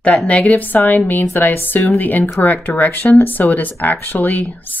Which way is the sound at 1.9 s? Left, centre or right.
Left.